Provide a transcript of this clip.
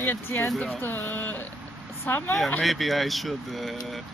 At the end of the summer? Yeah, maybe I should.